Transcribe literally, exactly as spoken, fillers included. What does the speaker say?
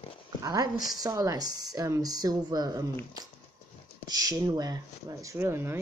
I like this sort of like um silver um shinwear. Like, it's really nice.